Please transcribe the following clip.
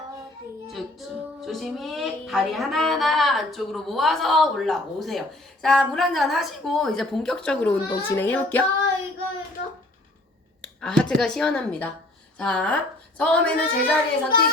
쭉쭉 조심히 다리 하나하나 안쪽으로 모아서 올라오세요. 자, 물 한잔 하시고 이제 본격적으로 운동 진행해 볼게요. 이거. 아, 하트가 시원합니다. 자, 처음에는 제자리에서 뛰기.